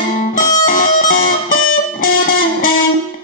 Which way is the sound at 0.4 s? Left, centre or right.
Left.